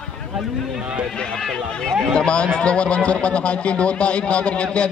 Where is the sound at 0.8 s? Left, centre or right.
Right.